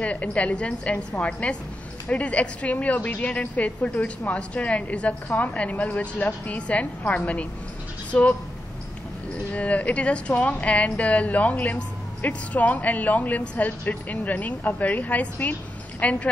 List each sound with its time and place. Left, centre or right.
0.0 s a woman's voice: centre
9.5 s a woman's voice: centre